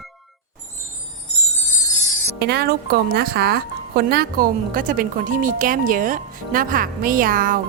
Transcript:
หน้ารูปกลมนะคะ คนหน้ากลมก็จะเป็นคนที่มีแก้มเยอะ หน้าผากไม่ยาว